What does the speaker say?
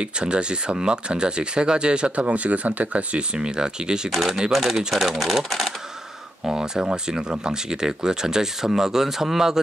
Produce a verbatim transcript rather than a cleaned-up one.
전자식 선막, 전자식 세 가지의 셔터 방식을 선택할 수 있습니다. 기계식은 일반적인 촬영으로 어, 사용할 수 있는 그런 방식이 되겠고요. 전자식 선막은 선막은